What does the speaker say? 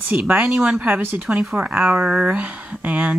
See, ByAnyone privacy 24-hour and